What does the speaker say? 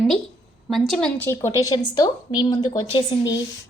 అండి. మంచి మంచి కొటేషన్స్తో మీ ముందుకు వచ్చేసింది.